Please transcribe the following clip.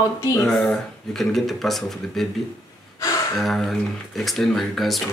This. You can get the parcel for the baby and extend my regards to.